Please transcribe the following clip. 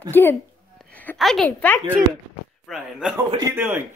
Again. Okay, back to Brian. No, what are you doing?